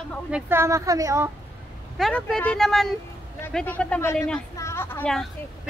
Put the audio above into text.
Nagsama kami, oh. Pero pwede naman, pwede ko tanggalin niya. Yeah.